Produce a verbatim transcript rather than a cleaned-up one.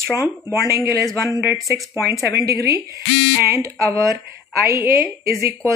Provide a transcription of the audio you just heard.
Bond angle is one hundred six point seven degree and our I A is equal.